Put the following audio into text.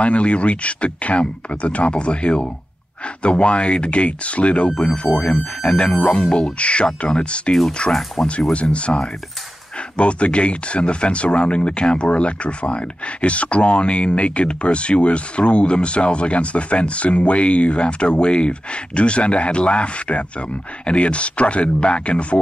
Finally reached the camp at the top of the hill. The wide gate slid open for him and then rumbled shut on its steel track once he was inside. Both the gate and the fence surrounding the camp were electrified. His scrawny, naked pursuers threw themselves against the fence in wave after wave. Dussander had laughed at them, and he had strutted back and forth.